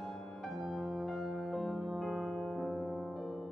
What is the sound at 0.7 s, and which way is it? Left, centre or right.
Music, centre.